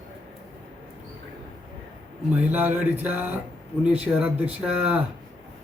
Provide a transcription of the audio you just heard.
महिला आघाडीच्या पुणे शहराध्यक्षा.